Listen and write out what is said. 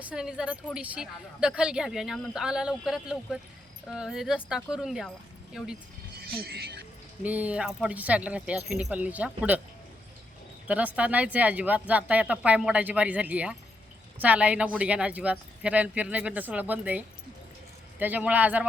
प्रशासनाने जरा थोडीशी दखल घ्यावी आणि आम्हाला लवकरात लवकर रस्ता करून द्यावा एवढीच. Thank you. मी अपोडची साईडला राहते, अश्विनी कॉलनीच्या पुढं. तर रस्ता नाहीच आहे अजिबात. जाता येता पाय मोडायची बारी झाली या. चालाय ना गुडघ्यानं अजिबात, फिरायला फिरणं बिरणं सगळं बंद आहे. त्याच्यामुळं आजार.